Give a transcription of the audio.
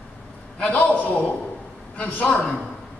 And also concerning